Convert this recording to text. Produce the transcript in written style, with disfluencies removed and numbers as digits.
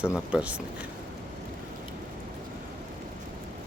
Це наперсник.